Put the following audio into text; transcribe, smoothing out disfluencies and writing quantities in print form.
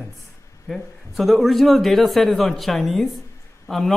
Okay, so the original data set is on Chinese. I'm not